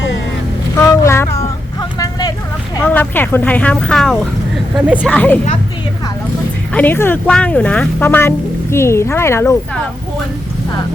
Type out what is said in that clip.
ห้องรับ ห้องนั่งเล่นห้องรับแขก ห้องรับแขกคนไทยห้ามเข้า ไม่ใช่ รับจีนค่ะแล้วก็ อันนี้คือกว้างอยู่นะ ประมาณกี่เท่าไหร่นะลูก 3 คูณ